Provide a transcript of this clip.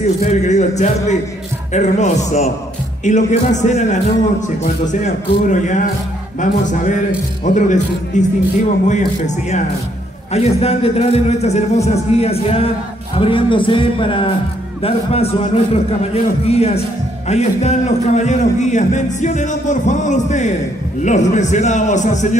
Usted, mi querido Charlie, hermoso. Y lo que va a ser a la noche, cuando sea oscuro ya, vamos a ver otro distintivo muy especial. Ahí están detrás de nuestras hermosas guías ya abriéndose para dar paso a nuestros caballeros guías. Ahí están los caballeros guías. Menciónenlo, por favor, usted. Los mencionamos al señor.